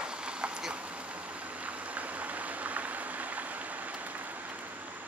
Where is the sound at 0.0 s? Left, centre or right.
Centre; by 4.7 s right.